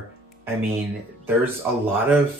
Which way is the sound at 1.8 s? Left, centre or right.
Centre.